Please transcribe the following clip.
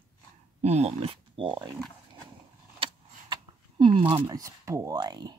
Mama's boy. Mama's boy.